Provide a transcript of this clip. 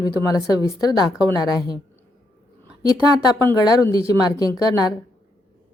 मी तुम्हाला सविस्तर दाखवणार आहे. इथं आता आपण गळा रुंदीची मार्किंग करणार.